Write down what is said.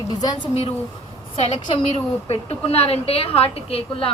Designs మీరు selection మీరు పెట్టుకున్నారంటే హాట్ కేకుల్లా.